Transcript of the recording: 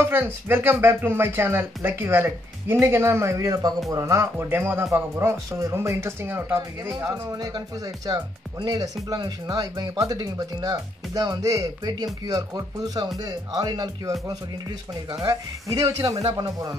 Friends, welcome back to my channel Lucky Wallet. இன்றைக்கி என்ன நம்ம வீடியோவில் பார்க்க போகிறோம்னா ஒரு டெமோ தான் பார்க்க போகிறோம். ஸோ ரொம்ப இன்ட்ரெஸ்டிங்கான ஒரு டாபிக் இது. யாரும் உடனே கன்ஃபியூஸ் ஆயிடுச்சா? ஒன்றே இல்லை, சிம்பிளான விஷயம் தான். இப்போ இங்கே பார்த்துட்டு இருக்கீங்க பார்த்தீங்களா, இதுதான் வந்து பேடிஎம் QR code. புதுசாக வந்து all in all QR கோட்னு சொல்லி இன்ட்ரடியூஸ் பண்ணியிருக்காங்க. இதை வச்சு நம்ம என்ன பண்ண போகிறோம்னா,